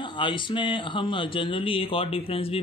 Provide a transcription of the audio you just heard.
इसमें हम जनरली एक और डिफरेंस भी।